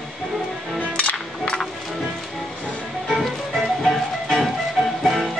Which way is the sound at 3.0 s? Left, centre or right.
Centre.